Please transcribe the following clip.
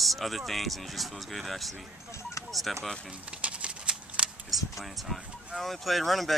Other things, and it just feels good to actually step up and get some playing time. I only played running back.